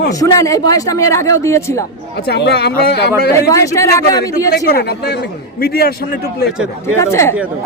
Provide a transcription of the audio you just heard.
শুনেন, এই বয়সটা আমি এর আগেও দিয়েছিলাম। আচ্ছা, আমরা আমরা এই বয়সটা এর আগে আমি দিয়েছিলাম। আপনি মিডিয়ার সামনে একটু প্লে করেন। ঠিক আছে।